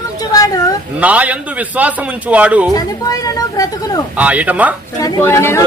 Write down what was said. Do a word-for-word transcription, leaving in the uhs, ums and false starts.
ఉంచువాడు నా యందు విశ్వాసముంచువాడు చనిపోయినను బ్రతుకును. ఆ ఏటమ్మా? చనిపోయినను.